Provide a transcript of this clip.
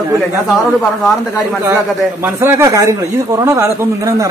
ഞാൻ സാറോട് പറഞ്ഞു, സാറിന്റെ കാര്യം മനസ്സിലാക്കാതെ. മനസ്സിലാക്കാ കാര്യങ്ങൾ. ഈ കൊറോണ കാലത്തൊന്നും ഇങ്ങനെ ഒന്നും.